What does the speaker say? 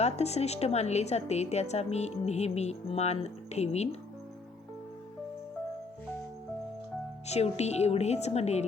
श्रेष्ठ मानले जाते त्याचा मी नेहमी मान ठेवीन. शेवटी एवढेच म्हणेल.